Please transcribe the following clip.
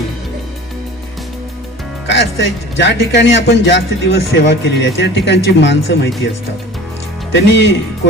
काय असतंय, ज्या ठिकाणी आपण जास्त दिवस सेवा केलेली आहे त्या ठिकाणची माणसं माहिती असतात. त्यांनी.